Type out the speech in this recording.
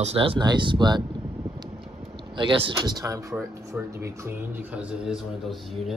So that's nice, but I guess it's just time for it to be cleaned because it is one of those units.